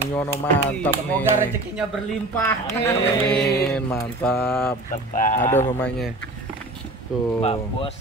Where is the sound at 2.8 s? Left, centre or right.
Centre.